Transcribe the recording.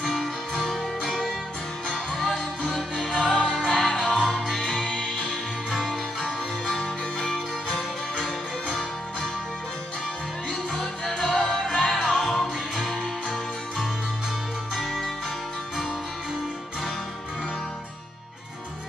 Oh, you put the love right on me. You put the love right on me.